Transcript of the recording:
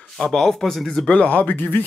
Aber aufpassen, diese Böller haben Gewicht.